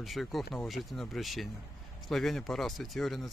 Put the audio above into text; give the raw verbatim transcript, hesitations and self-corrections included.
Большевиков на уважительное обращение. Славяне по расовой теории.